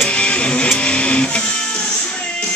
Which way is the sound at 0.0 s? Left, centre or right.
Left.